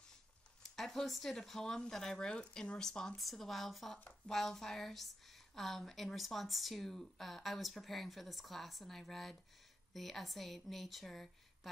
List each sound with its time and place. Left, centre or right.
0.7 s speech: centre